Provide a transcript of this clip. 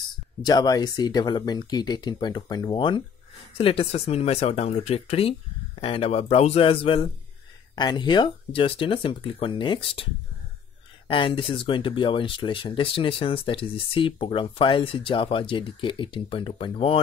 Java SE Development Kit 18.0.1. So let us first minimize our download directory and our browser as well. And here just simply click on next. And this is going to be our installation destinations, that is the C program files, Java JDK 18.0.1.